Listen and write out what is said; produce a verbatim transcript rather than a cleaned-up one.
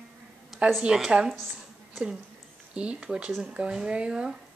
As he attempts to eat, which isn't going very well.